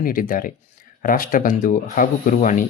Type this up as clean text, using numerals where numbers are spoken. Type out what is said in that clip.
ನೀಡಿದ್ದಾರೆ. ರಾಷ್ಟ್ರಬಂಧು ಹಾಗೂ ಗುರುವಾಣಿ.